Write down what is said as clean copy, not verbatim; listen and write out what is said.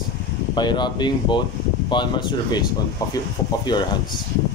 By rubbing both palmar surface of your hands.